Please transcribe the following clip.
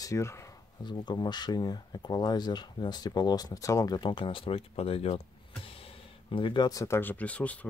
Сир звука в машине, эквалайзер 12-полосный. В целом для тонкой настройки подойдет. Навигация также присутствует.